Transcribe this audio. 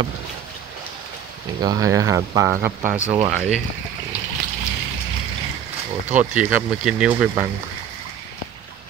นี่ก็ให้อาหารปลาครับปลาสวาย โอ้โทษทีครับเมื่อกี้นิ้วไปบัง